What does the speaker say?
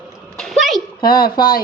5। হ্যাঁ, 5।